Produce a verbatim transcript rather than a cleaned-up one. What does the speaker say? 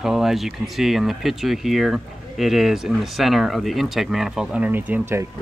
As you can see in the picture here, it is in the center of the intake manifold underneath the intake.